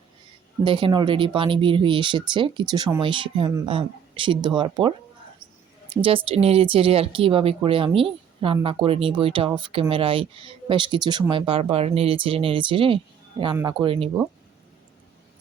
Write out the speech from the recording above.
দেখেন অলরেডি পানি বের হয়ে এসেছে কিছু সময় সিদ্ধ হওয়ার পর। জাস্ট নেড়ে চেড়ে আর কীভাবে করে আমি রান্না করে নিব, এটা অফ ক্যামেরায় বেশ কিছু সময় বারবার নেড়ে চেড়ে নেড়ে চেড়ে রান্না করে নিব।